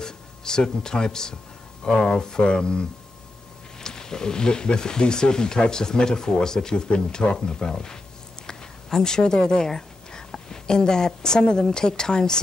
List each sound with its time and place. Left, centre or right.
0.0 s speech: left
3.8 s a woman's voice: left